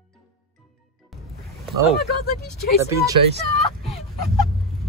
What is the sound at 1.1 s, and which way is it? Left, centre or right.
Music, centre.